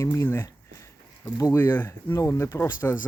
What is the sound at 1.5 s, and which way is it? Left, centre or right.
Speech, left.